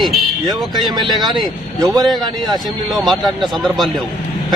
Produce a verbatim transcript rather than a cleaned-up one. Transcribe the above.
ఏ ఒక్క ఎమ్మెల్యే గాని ఎవరే గాని అసెంబ్లీలో మాట్లాడిన సందర్భాలు లేవు.